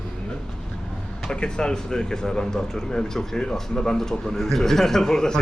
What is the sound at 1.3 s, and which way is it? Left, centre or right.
Speech, left.